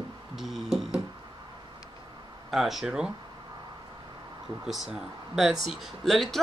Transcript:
Di acero con questa. Beh, sì, l'elettronica.